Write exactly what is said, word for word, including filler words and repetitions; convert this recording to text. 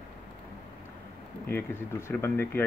ये किसी दूसरे बंदे की।